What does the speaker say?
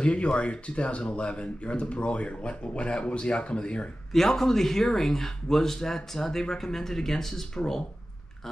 Here you are, you're 2011, you're at the parole hearing. What was the outcome of the hearing? The outcome of the hearing was that they recommended against his parole.